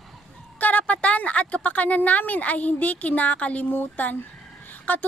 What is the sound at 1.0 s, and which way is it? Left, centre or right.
A woman's voice, left.